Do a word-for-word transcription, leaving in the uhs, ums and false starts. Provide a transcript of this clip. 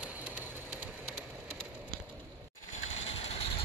(no speech)